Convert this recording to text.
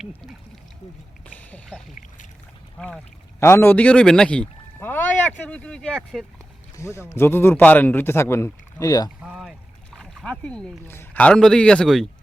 এখন ওদিকে রইবেন নাকি? হয়, একশের রুইতে রুইতে একশের। যতদূর পারেন রুইতে থাকবেন। এইয়া। হয়, হাতিল নেই। হারুন ওদিকে গেছে কই?